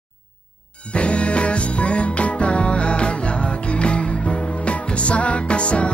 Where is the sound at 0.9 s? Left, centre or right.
Left.